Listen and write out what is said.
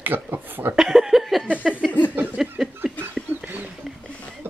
Got a fart.